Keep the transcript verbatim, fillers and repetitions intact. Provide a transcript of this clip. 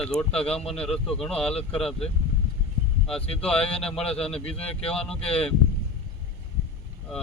જોડતા ગામોને રસ્તો ઘણો હાલત ખરાબ છે. આ સીધો હાઈવેને મળે છે. અને બીજું એ કહેવાનું કે.